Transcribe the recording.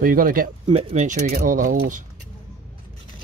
But you've got to make sure you get all the holes.